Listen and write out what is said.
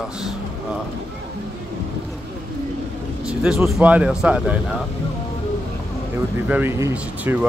See, this was Friday or Saturday now. It would be very easy to.